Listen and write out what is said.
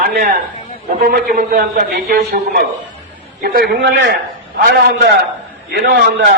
ಮಾನ್ಯ ಉಪಮುಖ್ಯಮಂತ್ರಿ ಅಂತ ಡಿ.ಕೆ. ಶಿವಕುಮಾರ್. ಇದರ ಹಿನ್ನೆಲೆ ಬಹಳ ಒಂದ ಏನೋ ಒಂದ.